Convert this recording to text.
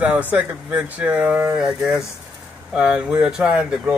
Our second venture, I guess, and we are trying to grow.